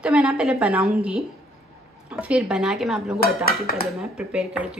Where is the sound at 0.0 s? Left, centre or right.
Centre.